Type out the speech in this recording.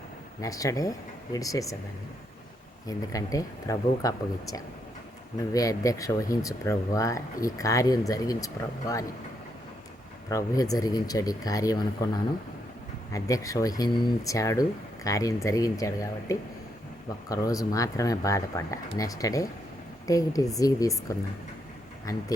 Next day ఇడిచేసేదాన్ని. ఎందుకంటే ప్రభువుకు అప్పగించా, నువ్వే అధ్యక్ష వహించు ప్రభువా, ఈ కార్యం జరిగించు ప్రభువా అని. ప్రభువే జరిగించాడు ఈ కార్యం అనుకున్నాను. అధ్యక్ష వహించాడు, కార్యం జరిగించాడు. కాబట్టి ఒక్కరోజు మాత్రమే బాధపడ్డా. Next day take it ఈజీగా తీసుకున్నా, అంతే.